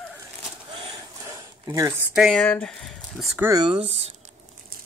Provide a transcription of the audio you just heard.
And here's the stand, the screws.